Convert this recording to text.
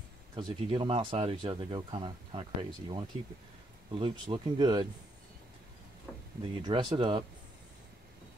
Because if you get them outside of each other, they go kind of crazy. You want to keep the loops looking good. Then you dress it up.